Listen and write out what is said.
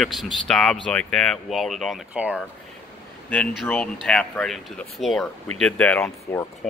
Took some stobs like that, welded on the car, then drilled and tapped right into the floor. We did that on four corners.